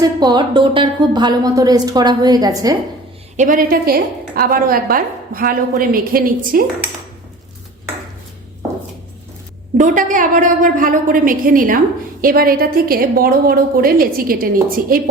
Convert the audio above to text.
পর ডোটার খুব ভালো মতো রেস্ট করা হয়ে গেছে। এবার এটাকে আবারও একবার ভালো করে মেখে নিচ্ছি। ডোটাকে আবারও একবার ভালো করে মেখে নিলাম। এবার এটা থেকে বড় বড় করে লেচি কেটে নিচ্ছি। এই